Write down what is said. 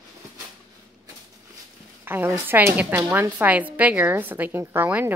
I always try to get them one size bigger so they can grow into